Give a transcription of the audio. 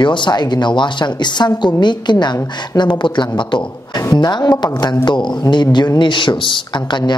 Diyosa ay ginawa siyang isang kumikinang na maputlang bato. Nang mapagtanto ni Dionysius ang kanyang